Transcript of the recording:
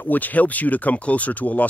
Which helps you to come closer to Allah.